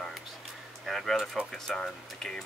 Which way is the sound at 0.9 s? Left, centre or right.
Centre.